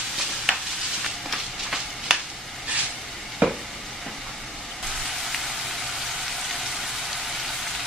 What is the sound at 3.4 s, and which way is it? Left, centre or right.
Sizzle, right.